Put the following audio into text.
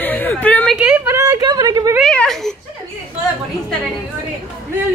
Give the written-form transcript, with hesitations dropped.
Pero me quedé parada acá para que me vea. Yo la vi de joda por Instagram y me.